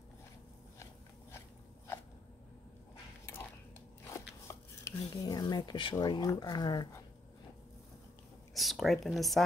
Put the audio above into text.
Again, making sure you are scraping the side.